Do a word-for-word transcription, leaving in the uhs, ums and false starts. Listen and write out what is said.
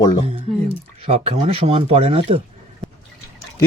পড়লো। সব খামানো সমান পড়ে না তো।